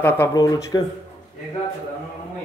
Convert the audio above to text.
Tabloul, Lucică? E gata, dar nu mâine.